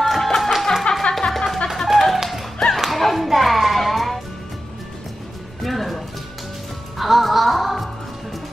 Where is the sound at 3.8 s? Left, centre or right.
Centre.